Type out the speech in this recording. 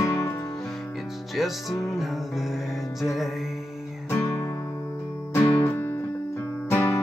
It's just another day.